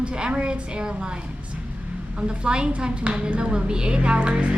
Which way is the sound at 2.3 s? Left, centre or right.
Centre.